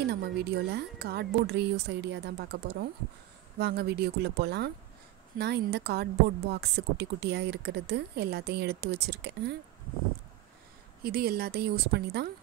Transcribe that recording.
நம்ம வீடியோவில் cardboard reuse idea தான் பார்க்க போகிறோம். வாங்க வீடியோக்குள்ளே போகலாம். நான் இந்த கார்ட்போர்ட் பாக்ஸு குட்டி குட்டியாக இருக்கிறது எல்லாத்தையும் எடுத்து வச்சுருக்கேன். இது எல்லாத்தையும் யூஸ் பண்ணி தான்.